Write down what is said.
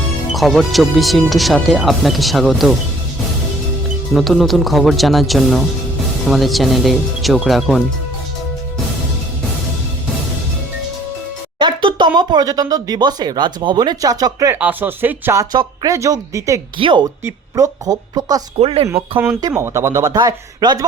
খবর 24 ইন্টুর সাথে আপনাকে স্বাগত। নতুন নতুন খবর জানার জন্য আমাদের চ্যানেলে চোখ রাখুন। ৭৩তম প্রজাতন্ত্র দিবসে রাজভবনে চা চক্রের আসর, সেই চা চক্রে যোগ দিতে গিয়েও তীব্র ক্ষোভ প্রকাশ করলেন মুখ্যমন্ত্রী মমতা বন্দ্যোপাধ্যায়। রাজভবন।